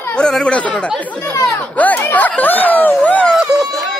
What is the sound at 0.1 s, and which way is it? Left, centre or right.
Speech, centre.